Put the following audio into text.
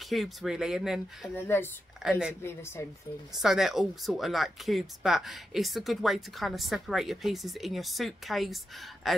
Cubes really, and then there's basically the same thing. So they're all sort of like cubes, but it's a good way to kind of separate your pieces in your suitcase.